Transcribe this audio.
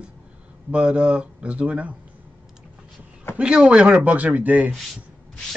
But let's do it now. We give away $100 every day.